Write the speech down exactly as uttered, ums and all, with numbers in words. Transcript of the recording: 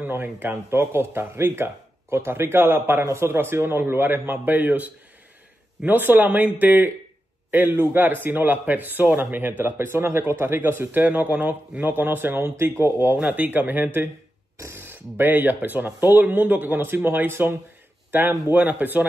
Nos encantó Costa Rica. Costa Rica para nosotros ha sido uno de los lugares más bellos. No solamente el lugar, sino las personas, mi gente. Las personas de Costa Rica, si ustedes no, cono- no conocen a un tico o a una tica, mi gente, pff, bellas personas. Todo el mundo que conocimos ahí son tan buenas personas.